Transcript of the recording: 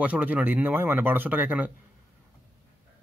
বছরের জন্য ঋণ নেওয়া হয়, মানে 1200 টাকা এখানে।